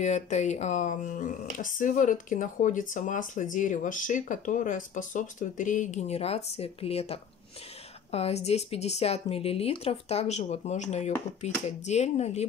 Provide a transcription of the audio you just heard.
Этой сыворотки находится масло дерева ши, которое способствует регенерации клеток. Здесь 50 мл. Также вот можно ее купить отдельно, либо